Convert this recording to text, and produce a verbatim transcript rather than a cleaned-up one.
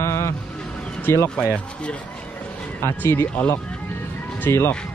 Cilok Pak ya? Iya. Aci diolok. Cilok.